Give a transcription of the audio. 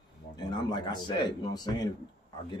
And I'm like I said, you know what I'm saying? If I get